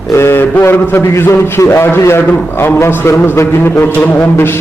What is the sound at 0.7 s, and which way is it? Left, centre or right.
A man's voice, left.